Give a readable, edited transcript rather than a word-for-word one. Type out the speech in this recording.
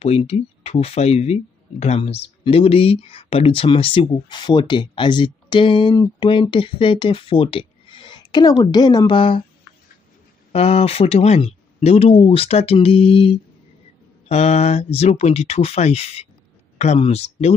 0.25 grams. Ndikuti padutsa masiku 40, as 10, 20, 30, 40. Kenako day number 41 ndikuti u start ndi 0.25 grams. Ndikuti.